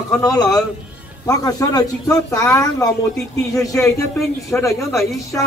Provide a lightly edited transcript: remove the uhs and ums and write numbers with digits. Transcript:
Qhov no lawm, thov kom sawv daws tsis txhob txav los mus ti ti ze ze thiab peb sawv daws nyob ntawm ib sab.